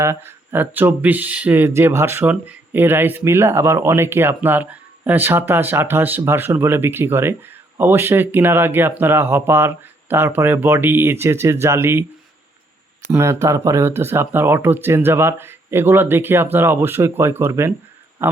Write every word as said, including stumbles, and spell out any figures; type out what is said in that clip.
চব্বিশ যে ভার্সন এই রাইস মিল, আবার অনেকে আপনার সাতাশ আঠাশ ভার্সন বলে বিক্রি করে। অবশ্যই কেনার আগে আপনারা হপার, তারপরে বডি, এইচএসএ জালি, তারপরে হতেছে আপনার অটো চেঞ্জ আবার, এগুলো দেখে আপনারা অবশ্যই ক্রয় করবেন।